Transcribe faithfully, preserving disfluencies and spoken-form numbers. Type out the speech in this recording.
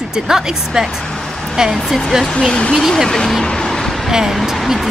We did not expect, and since it was raining really heavily, and we